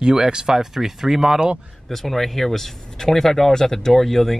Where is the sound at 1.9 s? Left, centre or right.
Centre.